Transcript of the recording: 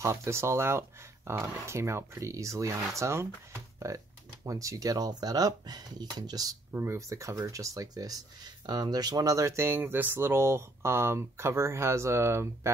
Pop this all out. It came out pretty easily on its own, but once you get all of that up, you can just remove the cover just like this. There's one other thing. This little cover has a